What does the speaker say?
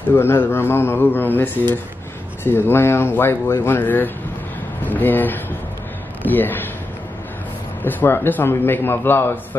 Here go another room. I don't know who room this is. See the lamb, white boy, one of there. And then, yeah. This where I'm gonna be making my vlogs.